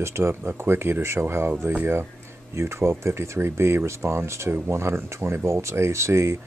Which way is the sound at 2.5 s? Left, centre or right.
Right.